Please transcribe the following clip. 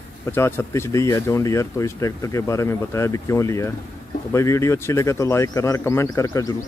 5036D है John Deere. तो इस ट्रैक्टर के बारे में बताया भी क्यों लिया है। तो भाई वीडियो अच्छी लगे तो लाइक करना और कमेंट कर कर जरूर।